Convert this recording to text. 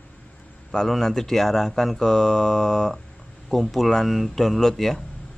Lalu nanti diarahkan ke kumpulan download ya.